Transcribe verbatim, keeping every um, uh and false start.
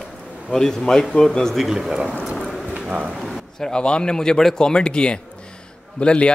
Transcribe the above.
और इस माइक को नज़दीक लेकर आओ। हाँ। सर, आवाम ने मुझे बड़े कमेंट किए हैं, बोला।